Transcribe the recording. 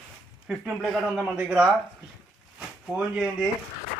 15 play card ఉంది మన దగ్గర. ఫోన్ చేయండి.